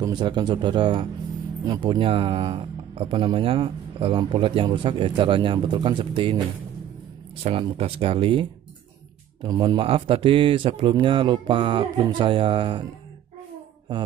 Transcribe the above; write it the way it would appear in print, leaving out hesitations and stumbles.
Misalkan saudara yang punya lampu LED yang rusak ya, caranya betulkan seperti ini, sangat mudah sekali. Dan mohon maaf tadi sebelumnya lupa, belum saya.